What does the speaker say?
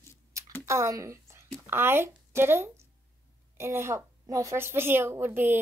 I did it, and I hope my first video would be